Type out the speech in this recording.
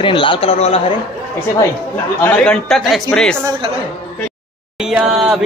Train लाल colour वाला हरे। कैसे भाई? अमरकंटक एक्सप्रेस। भैया अभी।